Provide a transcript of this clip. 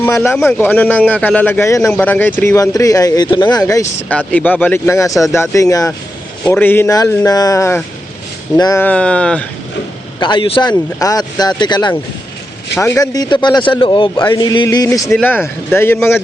Malaman kung ano nang kalalagayan ng Barangay 313 ay ito na nga guys, at ibabalik na nga sa dating original na kaayusan. At teka lang, hanggang dito pala sa loob ay nililinis nila dahil yung mga